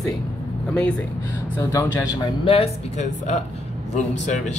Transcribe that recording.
Amazing. So don't judge my mess because room service.